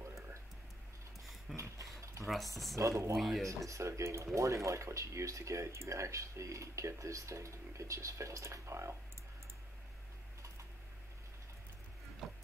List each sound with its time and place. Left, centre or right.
0.0 s music: right
1.6 s dog: right
2.2 s speech: centre
2.7 s speech: right
3.2 s speech: centre
3.4 s speech: right
12.2 s music: centre